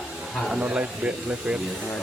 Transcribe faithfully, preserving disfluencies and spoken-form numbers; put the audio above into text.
Ano, life, life.